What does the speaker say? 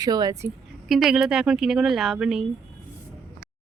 বসেও আছি, কিন্তু এগুলো তো এখন কিনে কোনো লাভ নেই।